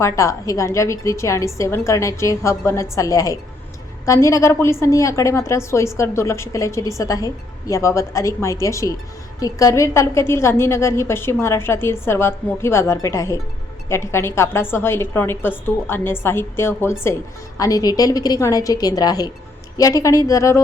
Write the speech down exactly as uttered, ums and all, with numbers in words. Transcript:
फाटा हे गांजा विक्रीचे आणि सेवन करण्याचे हब बनत चालले आहे. गांधीनगर पोलिसांनी याकडे मात्र सोयीस्कर दुर्लक्ष केल्याचे दिसत आहे. याबाबत अधिक माहिती अशी की करवीर तालुक्यातील गांधीनगर ही पश्चिम महाराष्ट्रातील सर्वात मोठी बाजारपेठ आहे. या ठिकाणी कापडासह इलेक्ट्रॉनिक वस्तू, अन्य साहित्य होलसेल आणि रिटेल विक्री करण्याचे केंद्र आहे. या ठिकाणी दररोज.